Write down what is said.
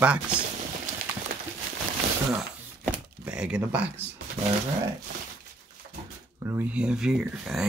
Box. Bag in a box. All right. What do we have here, guys?